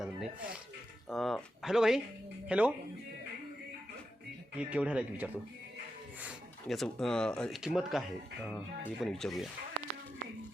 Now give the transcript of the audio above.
नाही. हॅलो भाई, हॅलो, हे केवढ्याला एक विचारतो, याचं किंमत काय आहे, हे पण विचारूया.